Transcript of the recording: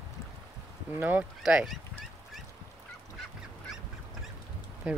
Naughty. The